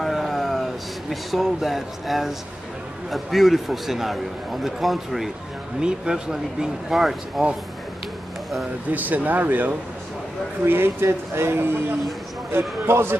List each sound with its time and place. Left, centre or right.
0.0 s a sound: centre
1.3 s a man's voice: centre
5.8 s speech: centre
8.9 s speech: right